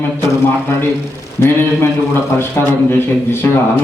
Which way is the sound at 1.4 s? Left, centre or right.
Left.